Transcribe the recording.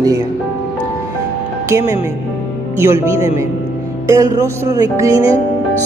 Bendiga. Quémeme y olvídeme, el rostro recline.